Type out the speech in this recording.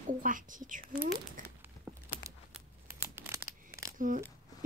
Wacky Truck.